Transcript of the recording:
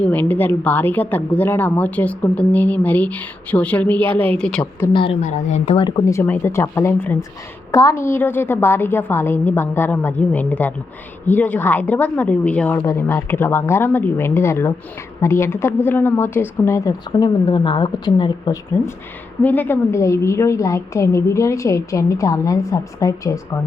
వెండి ధరలు భారీగా తగ్గుదల నమోదు చేసుకుంటుంది అని మరి సోషల్ మీడియాలో అయితే చెప్తున్నారు. మరి అది ఎంతవరకు నిజమైతే చెప్పలేం ఫ్రెండ్స్. కానీ ఈరోజు అయితే భారీగా ఫాల్ అయింది బంగారం మరియు వెండి ధరలు. ఈరోజు హైదరాబాద్ మరియు విజయవాడ బలి మార్కెట్లో బంగారం మరియు వెండి ధరలు మరి ఎంత తగ్గుదల నమోదు చేసుకున్నాయో తెలుసుకునే ముందుగా నాదొక చిన్న రిక్వెస్ట్ ఫ్రెండ్స్. వీలైతే ముందుగా ఈ వీడియోని లైక్ చేయండి, వీడియోని షేర్ చేయండి, ఛానల్ని సబ్స్క్రైబ్ చేసుకోండి.